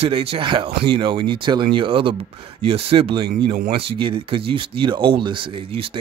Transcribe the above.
To their child, you know, and you telling your sibling, you know, once you get it, because you the oldest, you stay.